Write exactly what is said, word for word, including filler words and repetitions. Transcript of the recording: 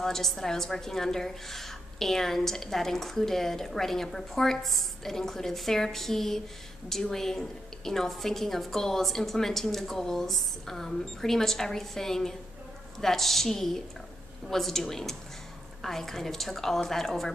That I was working under, and that included writing up reports, it included therapy, doing, you know, thinking of goals, implementing the goals, um, pretty much everything that she was doing. I kind of took all of that over.